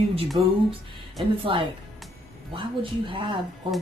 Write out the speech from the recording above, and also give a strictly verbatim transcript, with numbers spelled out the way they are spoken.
Huge boobs. And it's like, why would you have, or